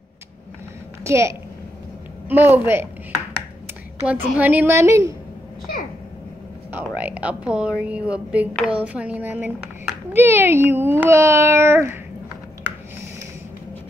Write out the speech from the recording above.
Okay, move it. Want some honey lemon? Sure. All right, I'll pour you a big bowl of honey lemon. There you are.